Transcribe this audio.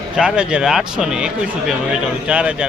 4821 રૂપિયામાં વેચાણું. 4000.